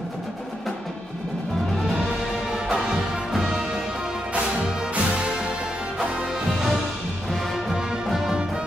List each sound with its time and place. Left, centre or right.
2.5 s music: centre
5.1 s music: centre
7.2 s music: centre